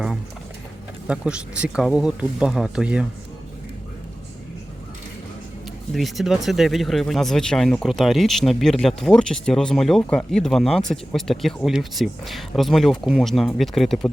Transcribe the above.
Також цікавого тут багато є. 229 гривень. Надзвичайно крута річ, набір для творчості, розмальовка і 12 ось таких олівців. Розмальовку можна відкрити.